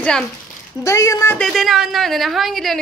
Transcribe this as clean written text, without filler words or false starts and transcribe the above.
Dayına, dedene, anneannene hangilerini